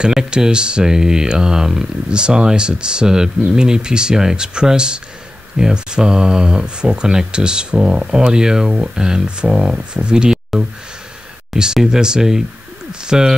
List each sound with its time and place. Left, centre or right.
0.0 s speech: centre